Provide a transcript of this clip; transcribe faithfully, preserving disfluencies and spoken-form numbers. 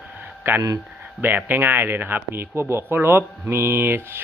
กันแบบง่ายๆเลยนะครับ มีขั้วบวกขั้วลบ มี